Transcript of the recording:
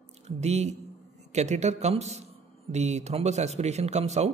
The catheter comes, the thrombus aspiration comes out.